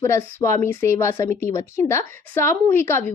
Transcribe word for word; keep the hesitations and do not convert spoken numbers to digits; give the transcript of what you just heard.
ಸ್ವಾಮಿ ಸೇವಾ ಸಮಿತಿ ವತಿಯಿಂದ ಸಾಮೂಹಿಕ.